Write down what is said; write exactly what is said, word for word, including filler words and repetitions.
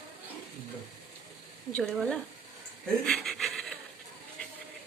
জোরে বলো।